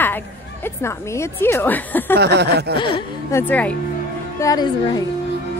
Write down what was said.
It's not me, it's you. That's right. That is right.